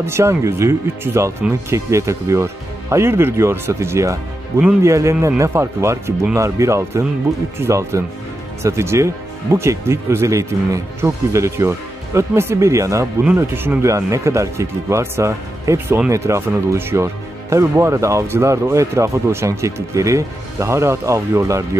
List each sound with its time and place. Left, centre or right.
0.0 s speech: centre